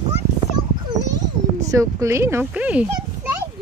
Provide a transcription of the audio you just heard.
So clean. So clean, okay.